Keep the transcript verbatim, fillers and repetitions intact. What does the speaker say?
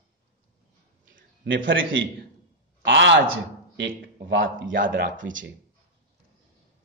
ને ફરીથી આ જ એક વાત યાદ રાખવી છે.